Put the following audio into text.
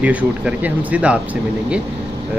Video shoot करके हम सीधा आपसे मिलेंगे।